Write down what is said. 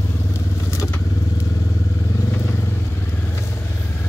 (no speech)